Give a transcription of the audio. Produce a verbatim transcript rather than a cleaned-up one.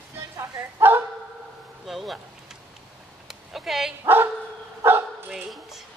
Tucker. Lola. Okay. Wait.